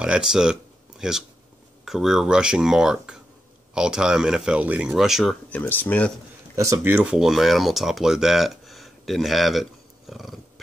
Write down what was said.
That's his career rushing mark. All-time NFL leading rusher, Emmitt Smith. That's a beautiful one, man. I'm going to top load that. Didn't have it.